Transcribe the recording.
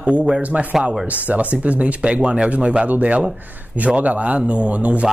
O Where's My Flowers? Ela simplesmente pega o anel de noivado dela, joga lá num